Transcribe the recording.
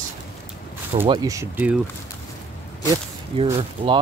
For what you should do if your